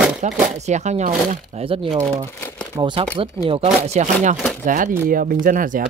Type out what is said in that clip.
Các loại xe khác nhau nhá. Đấy, rất nhiều màu sắc, rất nhiều các loại xe khác nhau. Giá thì bình dân hạt rẻ.